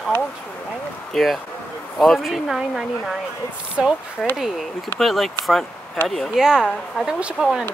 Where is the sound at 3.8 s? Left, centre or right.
Right.